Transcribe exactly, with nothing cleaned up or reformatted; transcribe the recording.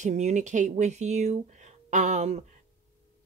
Communicate with you. Um,